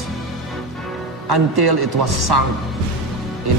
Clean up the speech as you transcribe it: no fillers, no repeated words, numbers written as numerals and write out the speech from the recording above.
Until it was sunk in